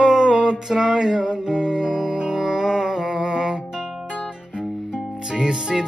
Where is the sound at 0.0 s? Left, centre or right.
Right.